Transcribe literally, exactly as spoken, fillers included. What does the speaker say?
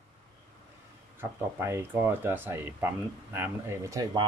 ครับต่อไปก็จะใส่ปั๊มน้ำเอ้ยไม่ใช่วาล์ว